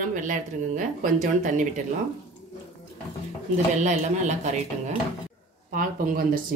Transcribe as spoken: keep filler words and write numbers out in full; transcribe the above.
வெல்லம் எடுத்துருங்க. கொஞ்சோண்டு தண்ணி விட்டுடலாம். இந்த வெல்லம் எல்லாமே நல்லா கரையிட்டுங்க. பால் பொங்க வந்துருச்சு.